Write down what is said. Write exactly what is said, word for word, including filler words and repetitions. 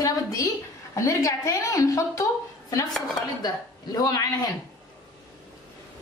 بالدقيق هنرجع تاني نحطه في نفس الخليط ده اللي هو معانا هنا.